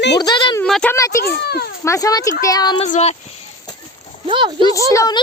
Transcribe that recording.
Burada da matematik dehamız var. Yok yok. 3 ile 10'u.